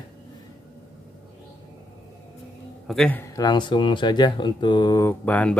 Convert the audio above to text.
Oke, langsung saja untuk bahan.